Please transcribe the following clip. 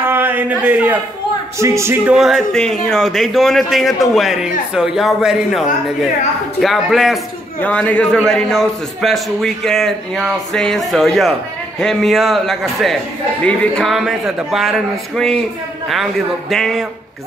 In the video. She doing her thing, you know, they doing the thing at the wedding, so y'all already know, nigga. God bless. Y'all niggas already know it's a special weekend, you know what I'm saying? So, yo, hit me up. Like I said, leave your comments at the bottom of the screen. I don't give a damn, because